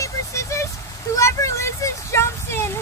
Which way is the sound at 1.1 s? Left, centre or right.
Left.